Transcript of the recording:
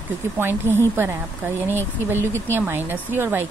क्योंकि पॉइंट यहीं पर है आपका, यानी x की वैल्यू कितनी है -3 और y।